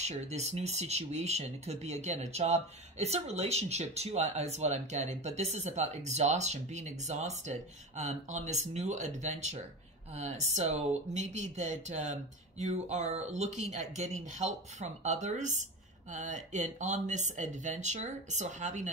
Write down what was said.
This new situation. It could be, again, a job. It's a relationship too, is what I'm getting. But this is about exhaustion, being exhausted on this new adventure. So maybe that you are looking at getting help from others on this adventure. So having